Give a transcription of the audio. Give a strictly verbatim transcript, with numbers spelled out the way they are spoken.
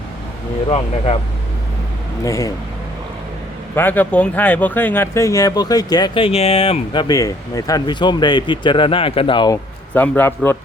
มีร่องนะครับ นี่ ฝากระโปรงท้ายบ่เคยงัดเคยแงบ่เคยแกะเคยแงมครับนี่ให้ท่านผู้ชมได้พิจารณากันเอาสำหรับรถ